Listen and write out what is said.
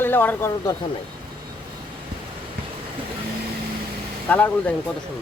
নিলে অর্ডার করার দরকার নাই। কালারগুলো দেখেন কত সুন্দর।